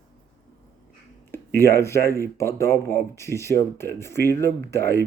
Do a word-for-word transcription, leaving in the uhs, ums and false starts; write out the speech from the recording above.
Jeżeli podobał Ci się ten film, daj.